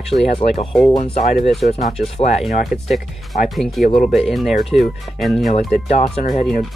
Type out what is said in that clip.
Actually has like a hole inside of it, so it's not just flat. You know, I could stick my pinky a little bit in there too, and you know, like the dots on her head, you know,